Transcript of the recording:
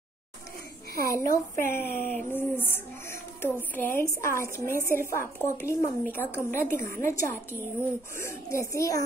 Hello friends, तो friends आज मैं सिर्फ आपको अपनी मम्मी का कमरा दिखाना चाहती हूँ। जैसे।